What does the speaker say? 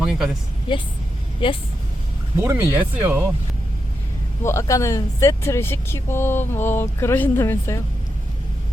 확인까지 했어. Yes. Yes. 모르면 yes요. 뭐 아까는 세트를 시키고 뭐 그러신다면서요?